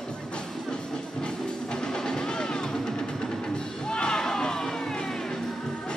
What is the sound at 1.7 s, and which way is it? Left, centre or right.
Music, centre.